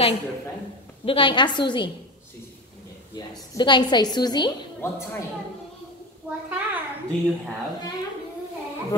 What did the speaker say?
Anh. Your friend? Đức Anh ask Susie. Susie. Okay. Yes. Đức Anh say, "Susie, What time What time do you have do you have?